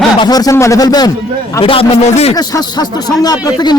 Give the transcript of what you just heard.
বাসা মনে ফেলবেন, এটা আপনার লজিক। স্বাস্থ্য সঙ্গে আপনার থেকে।